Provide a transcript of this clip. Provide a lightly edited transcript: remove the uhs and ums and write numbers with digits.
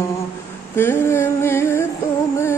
तेरे लिए तो मैं।